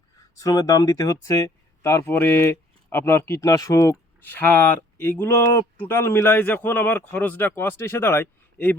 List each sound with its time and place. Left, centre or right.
0.3 s speech: left
3.4 s speech: left
4.2 s speech: left